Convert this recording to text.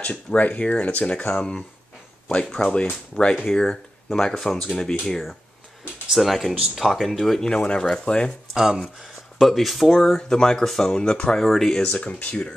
It right here, and it's going to come like probably right here. The microphone's going to be here. So then I can just talk into it, you know, whenever I play. But before the microphone, the priority is a computer.